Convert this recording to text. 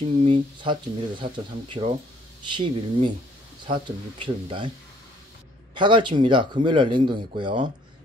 10미 4.1에서 4.3kg, 11미 4.6kg입니다. 파갈치입니다. 금요일날 냉동했고요.